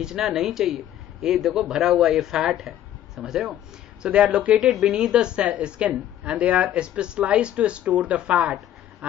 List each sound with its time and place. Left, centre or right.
0.0 s a man's voice: centre